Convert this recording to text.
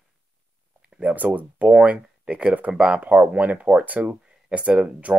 The episode was boring. They could have combined part 1 and part 2 instead of